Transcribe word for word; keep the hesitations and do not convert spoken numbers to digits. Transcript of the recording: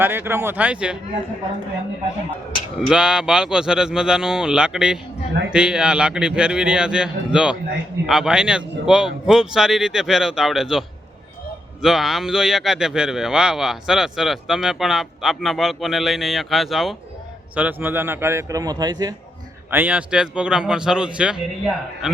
કાર્યક્રમો થાય છે. જો આ બાળકો સરસ મજાનું લાકડીથી આ લાકડી ફેરવી રહ્યા છે. જો આ ભાઈને ખૂબ સારી રીતે ફેરવતા આવડે. જો જો આમ જો એકાતે ફેરવે. વાહ વાહ, સરસ સરસ. તમે પણ આપ આપના બાળકોને લઈને અહીંયા ખાસ આવો. સરસ મજાના કાર્યક્રમો થાય છે. અહીંયા સ્ટેજ પ્રોગ્રામ પણ શરૂ જ છે. અને.